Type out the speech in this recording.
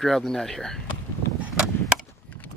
Grab the net here.